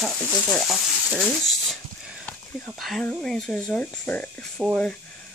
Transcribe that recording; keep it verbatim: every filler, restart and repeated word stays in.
Resort off first. We got Pilotwings Resort for four.